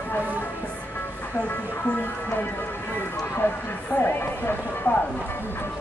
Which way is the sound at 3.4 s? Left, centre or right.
Left.